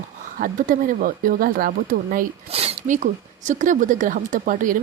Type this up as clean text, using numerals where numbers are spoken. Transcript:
అద్భుతమైన యోగాలు రాబోతూ ఉన్నాయి. మీకు శుక్ర బుధ గ్రహంతో పాటు